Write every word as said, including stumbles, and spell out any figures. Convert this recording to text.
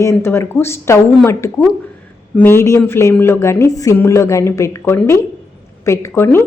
అయ్యేంతవరకు stove మట్టుకు medium ఫ్లేమ్లో కానీ సిమ్లో కానీ పెట్టుకోండి. పెట్టుకొని.